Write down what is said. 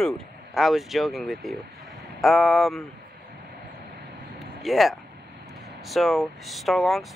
Rude. I was joking with you. Yeah. So, Starlonks.